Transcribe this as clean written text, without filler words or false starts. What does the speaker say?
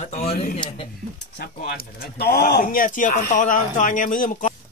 To đấy nhỉ. Sắp có ăn phải nói to. Tính nha, chia con to ra cho anh em mỗi người một con.